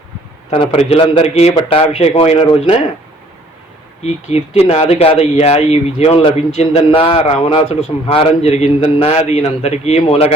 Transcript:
తన ప్రజలందరికీ పట్టాభిషేకం అయిన రోజున ఈ కీర్తి నాది కాదయ్యా, ఈ విజయం లభించిందన్నా, రావణాసురుడు సంహారం జరిగిందన్నా దీనంతటికీ మూల.